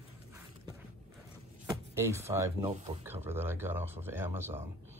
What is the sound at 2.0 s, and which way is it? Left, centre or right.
Speech, centre.